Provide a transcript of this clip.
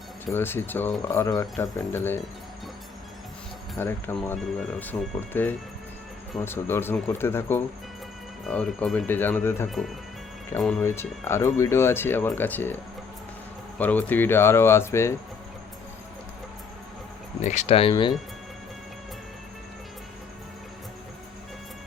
চলে এসেছি আরও একটা প্যান্ডেলে, আর একটা মা দুর্গা দর্শন করতে। তোমার সব দর্শন করতে থাকো আর কমেন্টে জানাতে থাকো কেমন হয়েছে। আরও ভিডিও আছে আমার কাছে, পরবর্তী ভিডিও আরও আসবে নেক্সট টাইমে।